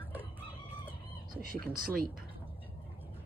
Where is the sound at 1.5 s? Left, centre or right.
Right.